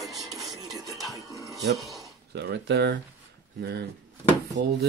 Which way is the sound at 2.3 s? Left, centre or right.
Right.